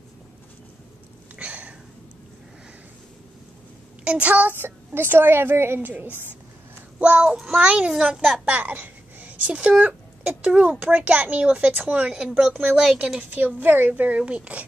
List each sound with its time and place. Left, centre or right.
1.3 s a sound: right
4.0 s a woman's voice: right
7.0 s a woman's voice: right
13.3 s a woman's voice: right